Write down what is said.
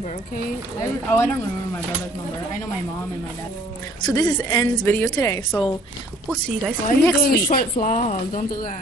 Okay. I don't remember my brother's number. I know my mom and my dad. So this is ends video today. So we'll see you guys next Why are you doing a week. short vlog? Don't do that.